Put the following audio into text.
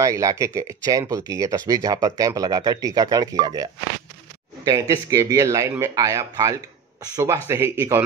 इलाके के चैनपुर की ये तस्वीर, जहां पर कैंप लगाकर टीकाकरण किया गया। 33 केवीए लाइन में आया फॉल्ट, सुबह से ही इकौना